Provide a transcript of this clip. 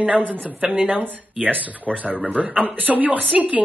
Nouns and some feminine nouns? Yes, of course I remember. So we were thinking.